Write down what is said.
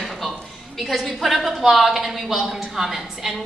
Difficult because we put up a blog and we welcomed comments, and